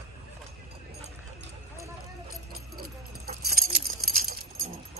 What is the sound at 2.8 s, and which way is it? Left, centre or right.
Keys jangling, right.